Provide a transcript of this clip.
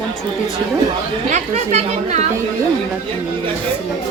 ছুটি ছিল, তো সেই মুহূর্তটাই গিয়ে আমরা কিনে নিয়ে এসেছিলাম।